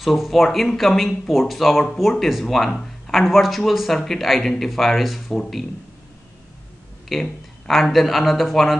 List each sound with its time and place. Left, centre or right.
0.0 s speech: centre
7.1 s speech: centre